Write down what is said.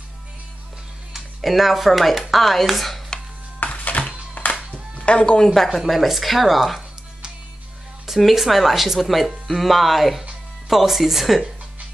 And now for my eyes, I'm going back with my mascara to mix my lashes with my falsies.